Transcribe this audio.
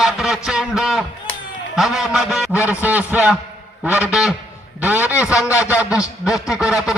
मात्र चेंडू हवेमध्ये वर्सेस वर्दे दोन्ही संघाच्या दृष्टिकोनातून.